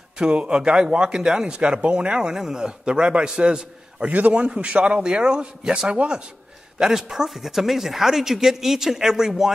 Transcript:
to a guy walking down. He's got a bow and arrow in him, and the rabbi says, "Are you the one who shot all the arrows?" "Yes, I was." "That is perfect. That's amazing. How did you get each and every one?